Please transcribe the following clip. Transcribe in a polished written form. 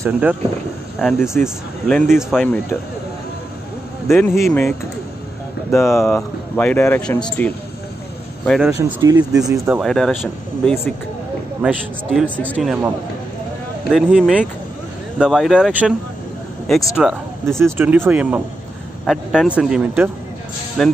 Center, and this is length is 5 meter. Then he make the Y direction steel. Y direction steel is, this is the Y direction basic mesh steel 16 mm. Then he make the Y direction extra, this is 25 mm at 10 centimeter. Length.